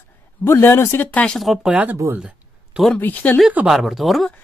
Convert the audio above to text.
Bu l ni ustiga tashdid qo'yib qo'yadi, bo'ldi. To'g'rimi? Ikkita l-ku baribir, to'g'rimi?